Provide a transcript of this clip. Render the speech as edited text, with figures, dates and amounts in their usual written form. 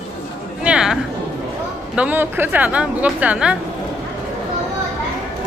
야, 너무 크지 않아? 무겁지 않아?